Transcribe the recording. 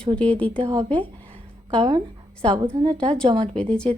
ছড়িয়ে দিতে হবে, কারণ সাবুদানাটা জমাট বেঁধে যেতে।